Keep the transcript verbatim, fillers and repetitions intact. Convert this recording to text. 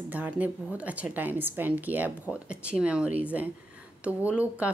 सिद्धार्थ ने बहुत अच्छा टाइम स्पेंड किया है, बहुत अच्छी मेमोरीज़ हैं। तो वो लोग काफ़ी।